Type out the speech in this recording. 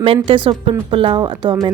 ಮೆಂತ್ಯ ಸೊಪ್ಪಿನ ಪುಲಾವ್ ಅಥವಾ.